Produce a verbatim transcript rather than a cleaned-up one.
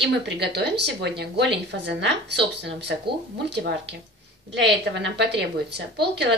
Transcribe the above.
И мы приготовим сегодня голень фазана в собственном соку в мультиварке. Для этого нам потребуется полкилограмма.